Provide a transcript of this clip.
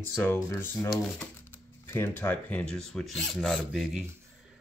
So there's no pin type hinges, which is not a biggie.